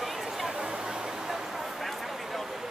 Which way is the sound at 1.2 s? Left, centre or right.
Centre.